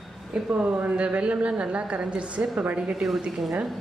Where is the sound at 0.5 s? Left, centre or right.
Right.